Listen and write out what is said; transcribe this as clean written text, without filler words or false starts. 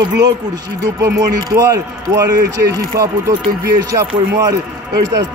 Blocuri și după monitoare. Oare de ce hip-hop-ul tot învie și apoi moare? Ăștia.